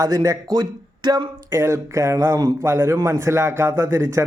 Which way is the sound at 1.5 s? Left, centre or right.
Right.